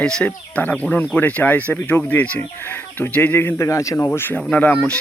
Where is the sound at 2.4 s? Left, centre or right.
Left.